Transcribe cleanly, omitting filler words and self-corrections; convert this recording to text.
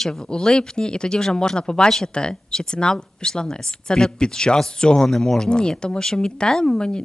Чи у липні, і тоді вже можна побачити, чи ціна пішла вниз. Це не Під час цього не можна. Ні, тому що midterm.